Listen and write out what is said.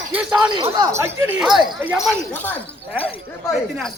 ஈசானி, அக்கினி, யமன். யமன். எத்தனை?